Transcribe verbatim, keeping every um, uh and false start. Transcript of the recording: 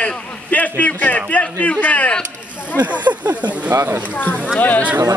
Bierz piłkę, bierz piłkę! Co jest?